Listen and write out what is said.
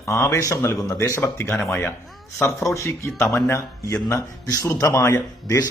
ആവേശം നൽകുന്ന ദേശഭക്തി ഗാനമായ സർഫറോഷി കി തമന്ന എന്ന വിശ്രുതമായ.